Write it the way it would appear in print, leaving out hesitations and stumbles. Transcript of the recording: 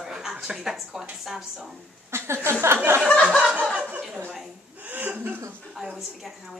Actually, that's quite a sad song. In a way. I always forget how